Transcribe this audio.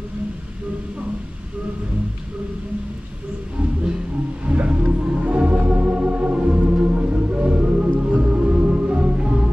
(no speech)